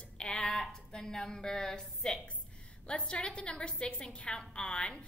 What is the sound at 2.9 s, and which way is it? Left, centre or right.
A woman's voice, left.